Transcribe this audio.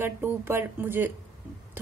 2 पर मुझे।